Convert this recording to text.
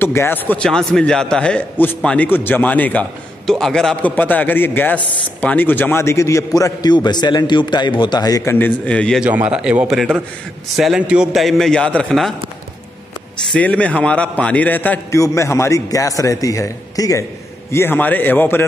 तो गैस को चांस मिल जाता है उस पानी को जमाने का। तो अगर आपको पता है अगर ये गैस पानी को जमा देगी तो ये पूरा ट्यूब है, cell and tube type होता है ये जो हमारा evaporator cell and tube type में याद रखना, सेल में हमारा पानी रहता है, ट्यूब में हमारी गैस रहती है, ठीक है। ये हमारे एवापोरेटर।